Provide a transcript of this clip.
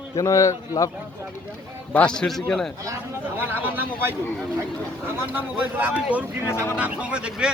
কেন লাভ বাস ছিঁড়ছি কেন? আমার নাম ওবায়দুল, আমার নাম ওবায়দুল। আমি গরু কিনেছি, আমার নাম সঙ্গে দেখবে।